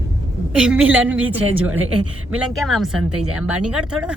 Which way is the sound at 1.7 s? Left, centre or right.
Right.